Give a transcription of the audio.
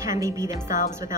Can they be themselves without